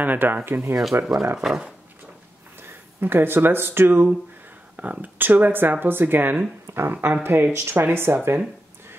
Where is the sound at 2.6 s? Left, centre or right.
Right.